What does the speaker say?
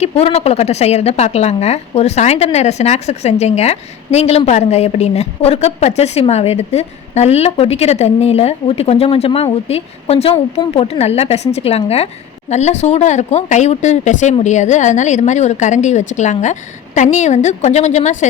பூரண கொழுக்கட்டை செய்கிறத பார்க்கலாங்க. ஒரு சாயந்தர நேரம் ஸ்நாக்ஸுக்கு செஞ்சேங்க. நீங்களும் பாருங்கள் எப்படின்னு. ஒரு கப் பச்சரிசி மாவு எடுத்து நல்லா கொதிக்கிற தண்ணியில் ஊற்றி கொஞ்சம் கொஞ்சமாக ஊற்றி கொஞ்சம் உப்பும் போட்டு நல்லா பிசைஞ்சிக்கலாங்க. நல்லா சூடாக இருக்கும், கை விட்டு பிசைய முடியாது. அதனால் இது மாதிரி ஒரு கரண்டி வச்சுக்கலாங்க. தண்ணியை வந்து கொஞ்சம் கொஞ்சமாக.